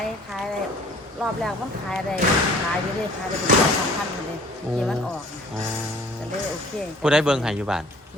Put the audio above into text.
ขายได้รอบแรกมันขายได้หลายอยู่เด้ขายได้เป็น2,000พุ่นเด้ที่มันออก อ๋อ ก็เลยโอเค ผู้ใดเบิ่งให้อยู่บ้าน?